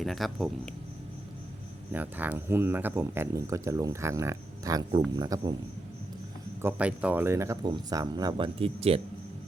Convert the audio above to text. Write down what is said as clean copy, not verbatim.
นะครับผม แนวทางหุ้นนะครับผมแอดมินก็จะลงทางนะทางกลุ่มนะครับผม ก็ไปต่อเลยนะครับผมสำหรับวันที่ 7